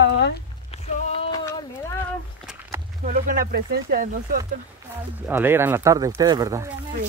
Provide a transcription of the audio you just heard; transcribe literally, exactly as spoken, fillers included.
Soledad. Solo con la presencia de nosotros. Alegran la tarde ustedes, ¿verdad? Sí.